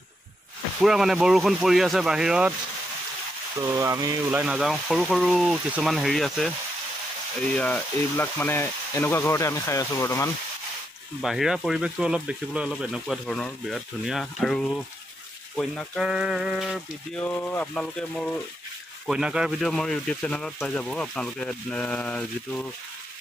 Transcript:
পূৰা মানে বৰষুণ পৰি আছে বাহিৰত, তো আমি ওলাই নাযাওঁ। সৰু সৰু কিছুমান হেৰি আছে, এইয়া এইবিলাক মানে এনেকুৱা ঘৰতে আমি খাই আছোঁ বৰ্তমান। বাহিৰা পৰিৱেশটো অলপ দেখিবলৈ অলপ এনেকুৱা ধৰণৰ, বিৰাট ধুনীয়া। আৰু কন্যাকাৰ ভিডিঅ' আপোনালোকে মোৰ কন্যাকাৰ ভিডিঅ' মোৰ ইউটিউব চেনেলত পাই যাব আপোনালোকে। যিটো।